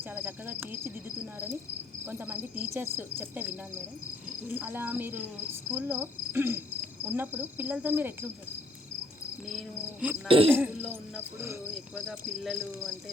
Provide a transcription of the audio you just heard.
చాలా చక్కగా తీర్చిదిద్దుతున్నారని కొంతమంది టీచర్స్ చెప్తే విన్నాను మేడం. అలా మీరు స్కూల్లో ఉన్నప్పుడు పిల్లలతో మీరు ఎట్లుంటారు? నేను నా స్కూల్లో ఉన్నప్పుడు ఎక్కువగా పిల్లలు అంటే.